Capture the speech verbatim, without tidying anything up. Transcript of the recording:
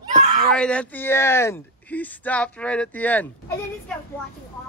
Right at the end. He stopped right at the end. And then he's got watching all.